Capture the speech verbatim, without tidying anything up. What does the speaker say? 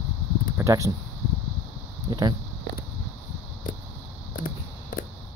Protection. Your turn.